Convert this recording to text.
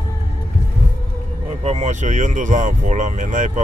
Oyo epa mwasi oyo, yo nde oza na volant, mais na epa.